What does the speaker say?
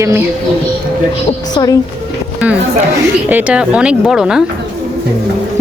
Sorry, এটা অনেক বড় না?